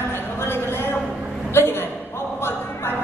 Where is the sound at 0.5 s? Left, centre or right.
Left.